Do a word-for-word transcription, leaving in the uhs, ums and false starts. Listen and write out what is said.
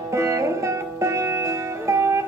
(no speech)